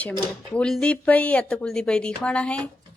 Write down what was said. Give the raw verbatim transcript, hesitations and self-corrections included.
છે મારે કુલદીપભાઈ. આ તો કુલદીપભાઈ દીખવાના હે.